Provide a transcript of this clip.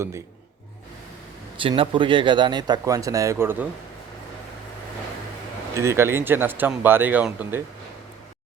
చిన్న పురుగే కదా అని తక్కువ అంచనా వేయకూడదు. ఇది కలిగించే నష్టం భారీగా ఉంటుంది.